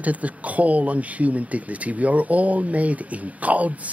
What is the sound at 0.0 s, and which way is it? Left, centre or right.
Speech, right.